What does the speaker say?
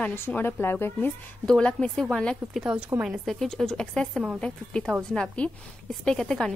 Garnishing order apply होगा। It means 2 lakh में से 1,50,000 को माइनस करके जो एक्सेस अमाउंट है 50,000 आपकी, इस पे कहते हैं।